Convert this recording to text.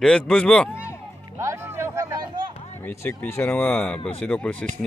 Red busbo. Me·chik bi·sarangba bilsi 6 bilsi 7.